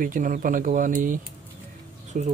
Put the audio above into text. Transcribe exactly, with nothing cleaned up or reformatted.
Original pa nagawa ni Suzuki.